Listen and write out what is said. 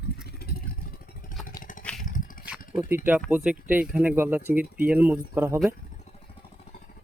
প্রতিটা প্রজেক্টে এখানে গলদা চিংড়ির পিএল মজুত করা হবে।